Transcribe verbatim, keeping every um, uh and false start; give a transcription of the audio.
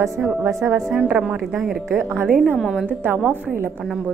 வச வச வசன்ற மாதிரி தான் இருக்குது. அதே நம்ம வந்து தவா ஃப்ரையில் பண்ணும்போது.